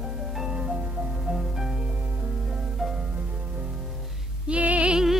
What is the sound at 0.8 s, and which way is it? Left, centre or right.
Music, right.